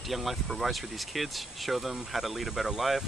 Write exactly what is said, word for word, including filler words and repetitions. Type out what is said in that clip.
Young Life provides for these kids, show them how to lead a better life.